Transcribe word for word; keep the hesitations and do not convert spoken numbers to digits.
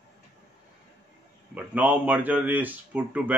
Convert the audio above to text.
But now merger is put to bed.